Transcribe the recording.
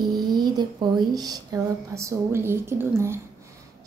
E depois ela passou o líquido, né?